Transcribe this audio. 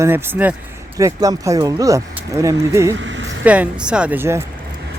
Hepsine reklam payı oldu da önemli değil. Ben sadece